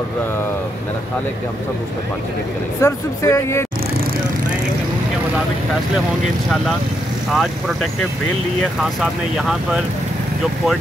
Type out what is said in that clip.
मेरा ख्याल है कि हम सब उसमें पार्टिसिपेट करेंगे। सर सबसे ये नए कानून के मुताबिक फैसले होंगे इंशाल्लाह। आज प्रोटेक्टिव बेल ली है खान साहब ने। यहाँ पर जो कोर्ट।